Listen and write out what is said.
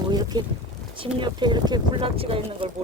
이렇게 집 옆에 이렇게 군락지가 있는 걸.